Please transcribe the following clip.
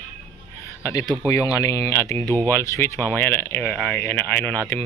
At ito po yung ating dual switch. Mamaya ano natin.